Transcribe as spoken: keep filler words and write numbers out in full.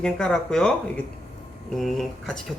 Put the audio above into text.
깔았고요. 이게 음, 같이.